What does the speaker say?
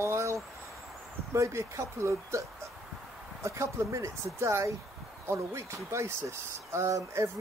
While, maybe a couple of minutes a day on a weekly basis, every